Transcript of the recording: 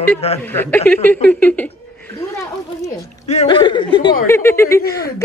Do that over here. Yeah, word. Come on, come over here.